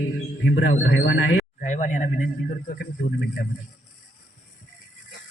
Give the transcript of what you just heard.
भीमराव घायवान आहे. घायवान यांना विनंती करतो की 2 मिनिटांमध्ये.